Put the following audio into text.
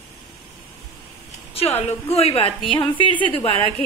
चलो कोई बात नहीं, हम फिर से दोबारा।